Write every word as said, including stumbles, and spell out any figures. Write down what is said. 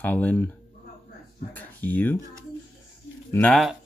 Colin Q. Not.